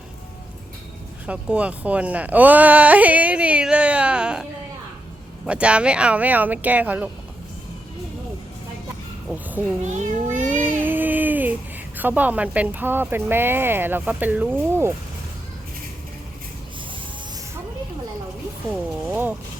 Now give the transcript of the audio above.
เขากลัวคนอ่ะ โอ้ยหนีเลยอ่ะ วาจาไม่เอาไม่เอาไม่แกล้งเขาลูก โอ้โหเขาบอกมันเป็นพ่อเป็นแม่ แล้วก็เป็นลูก เขาไม่ได้ทำอะไรเรานี่ โห